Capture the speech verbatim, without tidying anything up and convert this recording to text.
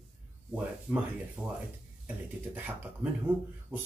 وما هي الفوائد التي تتحقق منه.